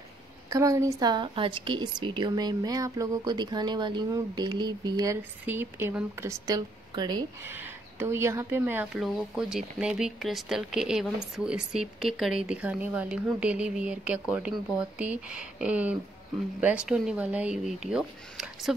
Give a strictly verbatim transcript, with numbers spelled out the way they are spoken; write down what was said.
खमागणी सा, आज की इस वीडियो में मैं आप लोगों को दिखाने वाली हूँ डेली वियर सीप एवं क्रिस्टल कड़े। तो यहाँ पे मैं आप लोगों को जितने भी क्रिस्टल के एवं सीप के कड़े दिखाने वाली हूँ, डेली वियर के अकॉर्डिंग बहुत ही बेस्ट होने वाला है ये वीडियो। सो।